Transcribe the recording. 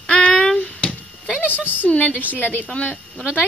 Θα είναι σαν συνέντευξη, δηλαδή. Ρωτάει.